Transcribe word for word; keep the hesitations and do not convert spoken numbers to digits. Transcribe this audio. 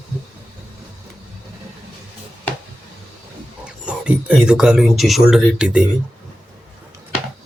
ನೋಡಿ, ಐದು ಕಾಲು ಇಂಚು ಶೋಲ್ಡರ್ ಇಟ್ಟಿದ್ದೇವೆ.